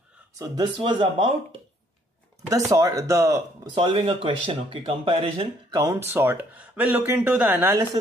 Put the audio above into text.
So this was about the solving a question, okay, comparison, count, sort. We'll look into the analysis.